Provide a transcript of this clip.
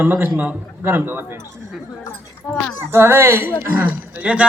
મગજમાં ગરમ દવા પેટ. તો હવે.